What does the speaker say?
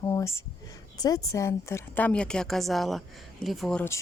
Ось, це центр. Там, як я казала, ліворуч.